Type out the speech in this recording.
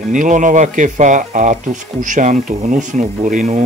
Nylonová kefa a tu skúšam tú hnusnú burinu.